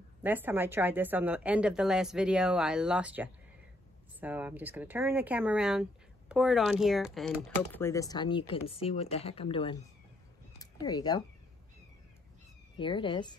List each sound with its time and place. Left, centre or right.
0.2 s speech: centre
12.7 s speech: centre